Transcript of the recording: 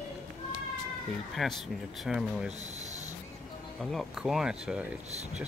The passenger terminal is a lot quieter. It's just